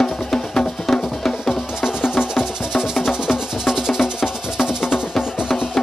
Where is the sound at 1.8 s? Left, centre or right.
Centre.